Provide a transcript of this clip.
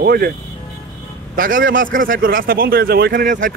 ওই যে টাকা দিয়ে মাঝখানে সাইড করে রাস্তা বন্ধ হয়ে যাবে, ওইখানে নিয়ে সাইড।